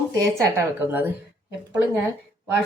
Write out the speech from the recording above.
തേച്ചാട്ടാണ് വെക്കുന്നത്. എപ്പോഴും ഞാൻ.